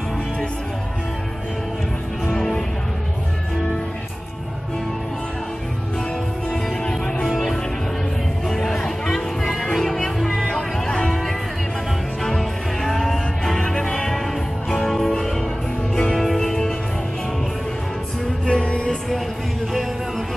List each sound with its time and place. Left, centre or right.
2.3 s music: centre
6.8 s music: left
7.2 s music: centre
10.4 s music: centre
18.4 s music: centre
18.9 s music: centre